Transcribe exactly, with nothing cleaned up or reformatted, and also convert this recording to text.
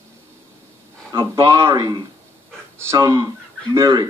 Now, barring some miracle.